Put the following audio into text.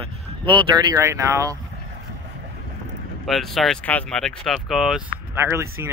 A little dirty right now, but as far as cosmetic stuff goes, not really seeing